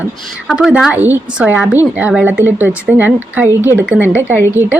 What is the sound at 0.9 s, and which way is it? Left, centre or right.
A woman's voice, right.